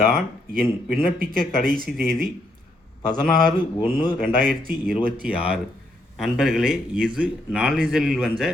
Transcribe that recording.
.in. விண்ணப்பிக்க கடைசி தேதி 16/1/2026. நண்பர்களே, இது நாளிதழில் வந்த.